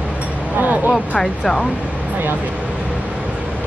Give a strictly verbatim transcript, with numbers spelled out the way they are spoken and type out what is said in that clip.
我我有拍照。那也要给。